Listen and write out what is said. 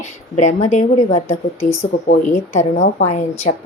బ్రహ్మదేవుడి వద్దకు తీసుకుపోయి తరుణోపాయం.